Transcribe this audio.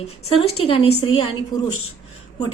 सर्वच ठिकाणी स्त्री आणि पुरुष. मोठ्या.